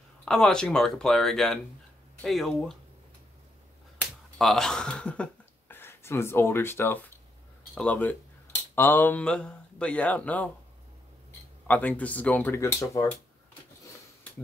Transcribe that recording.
I'm watching Markiplier again. Hey yo. Some of his older stuff. I love it. But yeah, no. I think this is going pretty good so far.